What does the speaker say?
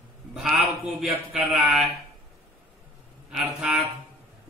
भाव को व्यक्त कर रहा है, अर्थात।